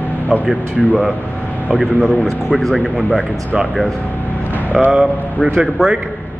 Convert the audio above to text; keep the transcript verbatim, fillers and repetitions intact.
I'll get to, uh, I'll get to another one as quick as I can get one back in stock, guys. Uh, we're gonna take a break.